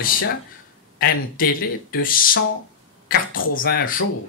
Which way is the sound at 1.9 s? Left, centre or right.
Left.